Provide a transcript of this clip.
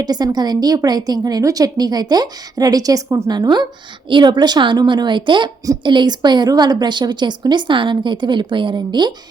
పెట్టేశాను కదండి. ఇప్పుడైతే ఇంకా నేను చట్నీకి అయితే రెడీ చేసుకుంటున్నాను. ఈ లోపల షాను మను అయితే లెగిసిపోయారు. వాళ్ళు బ్రష్ అవి చేసుకుని స్నానానికి అయితే వెళ్ళిపోయారండి.